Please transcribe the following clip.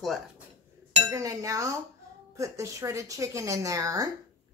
Left. We're gonna now put the shredded chicken in there.